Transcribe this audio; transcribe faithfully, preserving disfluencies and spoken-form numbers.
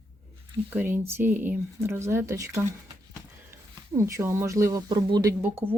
І корінці, і розеточка. Нічого, можливо, пробудить бокову.